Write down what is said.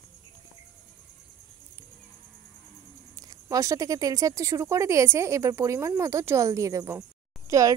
মশলা থেকে তেল ছাড়তে শুরু করে দিয়েছে। এবার পরিমাণ মতো জল দিয়ে দেবো। জল।